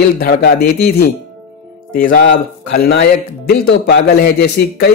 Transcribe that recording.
दिल धड़का देती थी। तेजाब, खलनायक, दिल तो पागल है जैसी कई।